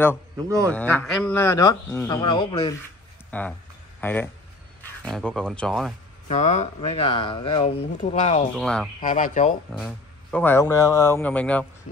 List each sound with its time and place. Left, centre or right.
0.7 s speech: centre
6.2 s speech: left
8.5 s speech: centre
9.0 s speech: left
9.8 s speech: centre